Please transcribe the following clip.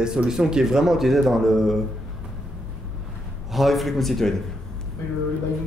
Solutions qui est vraiment utilisée dans le high frequency trading. Mais le buying.